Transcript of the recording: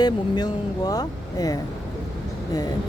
문명과